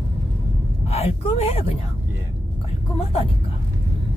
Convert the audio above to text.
깔끔해 그냥. 예. 깔끔하다니까.